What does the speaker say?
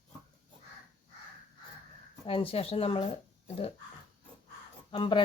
അതിനുശേഷം നമ്മൾ ഇത്.